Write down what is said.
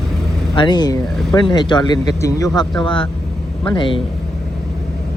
อันนี้เพิ่นให้จอดเล่นก็จริงอยู่ครับ แต่ว่ามันให้